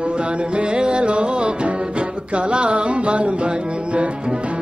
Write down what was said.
Meelo kalamban mayne.